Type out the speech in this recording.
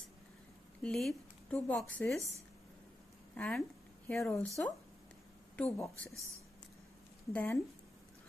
Leave 2 boxes and here also 2 boxes. Then